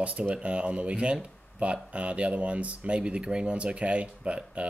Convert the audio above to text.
Lost to it on the weekend, but the other ones, maybe the green one's okay, but.